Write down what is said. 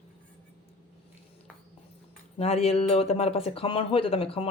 નારિયેલ તમારા પાસે ખમણ હોય તો તમે ખમણ.